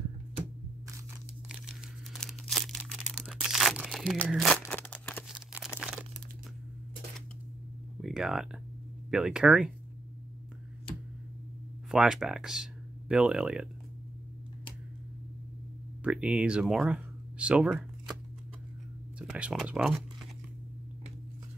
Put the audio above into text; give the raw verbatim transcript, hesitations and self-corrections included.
Let's see here. We got Billy Curry. Flashbacks, Bill Elliott. Brittany Zamora, silver. It's a nice one as well.